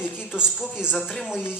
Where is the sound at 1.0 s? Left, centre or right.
Centre.